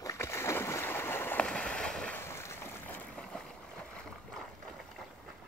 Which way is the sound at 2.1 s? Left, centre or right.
Left.